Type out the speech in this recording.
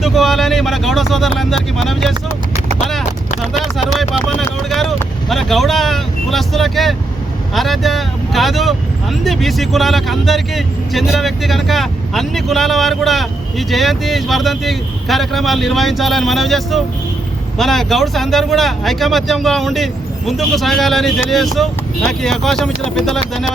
ముందుకోవాలని మన గౌడ సోదరులందరికీ మనవి చేస్తూ, మన సర్దార్ సర్వాయి పాపన్న గౌడ్ గారు మన గౌడ కులస్తులకే ఆరాధ్య కాదు, అన్ని బీసీ కులాలకు అందరికీ చెందిన వ్యక్తి కనుక అన్ని కులాల వారు కూడా ఈ జయంతి వర్ధంతి కార్యక్రమాలు నిర్వహించాలని మనవి చేస్తూ, మన గౌడ్స్ అందరూ కూడా ఐకమత్యంగా ఉండి ముందుకు సాగాలని తెలియజేస్తూ నాకు ఈ అవకాశం ఇచ్చిన పెద్దలకు ధన్యవాదాలు.